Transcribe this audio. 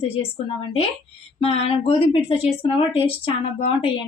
చేసుకుందామండి. మనం గోధుమ పిండితో చేసుకున్నా కూడా టేస్ట్ చాలా బాగుంటాయి.